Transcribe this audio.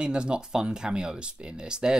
Mean there's not fun cameos in this. There's